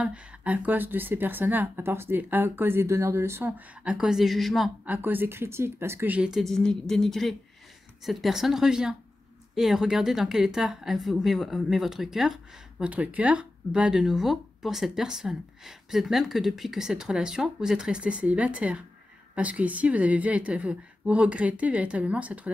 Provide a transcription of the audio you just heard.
À cause de ces personnes-là, à cause des donneurs de leçons, à cause des jugements, à cause des critiques, parce que j'ai été dénigrée. Cette personne revient. Et regardez dans quel état elle vous met votre cœur. Votre cœur bat de nouveau pour cette personne. Peut-être même que depuis que cette relation, vous êtes resté célibataire. Parce qu'ici, vous regrettez véritablement cette relation.